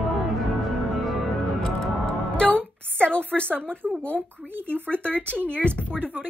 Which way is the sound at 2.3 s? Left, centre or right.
Left.